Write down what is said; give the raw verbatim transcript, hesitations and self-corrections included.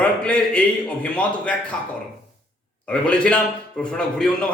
বার্কলের এই অভিমত ব্যাখ্যা করো। তবে বলেছিলাম প্রশ্নটা ঘুরিয়ে অন্য।